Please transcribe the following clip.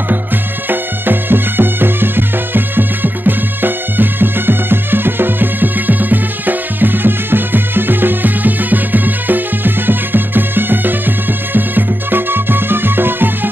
(no speech)